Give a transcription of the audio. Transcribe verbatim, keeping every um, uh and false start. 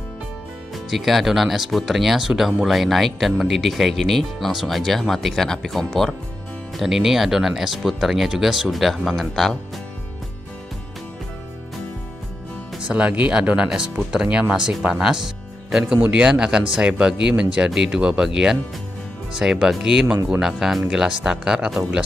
Jika adonan es puternya sudah mulai naik dan mendidih kayak gini, langsung aja matikan api kompor. Dan ini adonan es puternya juga sudah mengental. Selagi adonan es puternya masih panas, dan kemudian akan saya bagi menjadi dua bagian. Saya bagi menggunakan gelas takar atau gelas